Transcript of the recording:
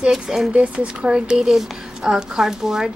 And this is corrugated cardboard.